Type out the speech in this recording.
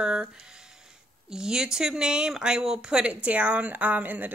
Her YouTube name, I will put it down in the